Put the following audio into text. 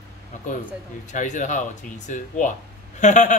啊，够有乔一次的话，我请一次，哇！